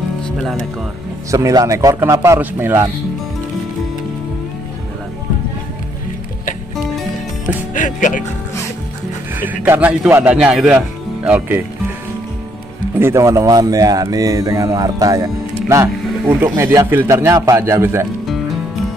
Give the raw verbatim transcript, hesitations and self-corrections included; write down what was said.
Sembilan ekor. Sembilan ekor. Kenapa harus sembilan? Sembilan. Karena itu adanya gitu ya. Oke. Ini teman-teman ya, ini dengan Marta ya. Nah, untuk media filternya apa aja bisa?